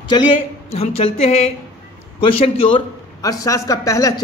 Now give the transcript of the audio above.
चलिए हम चलते हैं क्वेश्चन की ओर। अर्थशास्त्र का पहला